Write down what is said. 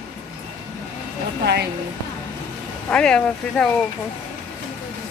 O time. Olha, pra fritar ovo.